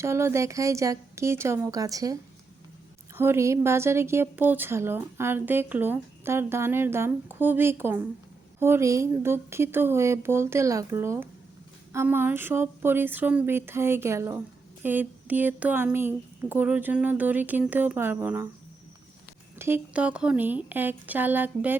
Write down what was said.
চলো দেখাই যাক কী চমক আছে। হরি বাজারে গিয়ে পৌঁছালো আর দেখলো তার ধানের দাম খুবই কম। হরি দুঃখিত হয়ে বলতে লাগলো, আমার সব পরিশ্রম বৃথাই গেল, এই দিয়ে তো আমি গরুর জন্য দড়ি কিনতেও পারবো না। ঠিক তখনই এক চালাক।